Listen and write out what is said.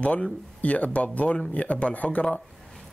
الظلم، يأبى الظلم، يأبى الحقرة.